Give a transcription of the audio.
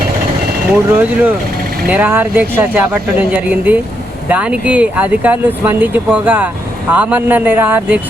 3 రోజులు నిరాహార దీక్ష చేపట్టడం జరిగింది. దానికి అధికారులు స్పందించిపోగా ఆమరణ నిరాహార దీక్ష.